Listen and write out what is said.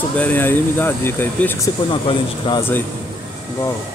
Souberem aí, me dá a dica aí. Peixe que você põe no aquário dentro de casa aí. Igual.